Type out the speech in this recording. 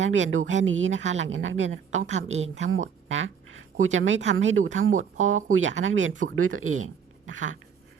นักเรียนดูแค่นี้นะคะ หลังจากนักเรียนต้องทำเองทั้งหมดนะครูจะไม่ทำให้ดูทั้งหมดเพราะว่าครูอยากให้นักเรียนฝึกด้วยตัวเองนะคะ